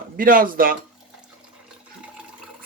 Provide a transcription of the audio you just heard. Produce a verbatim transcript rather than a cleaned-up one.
Biraz da.